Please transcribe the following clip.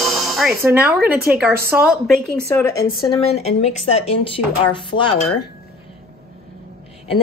All right, so now we're gonna take our salt, baking soda, and cinnamon and mix that into our flour. And